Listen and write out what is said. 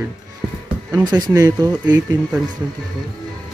Anong size na ito? 18 times 24.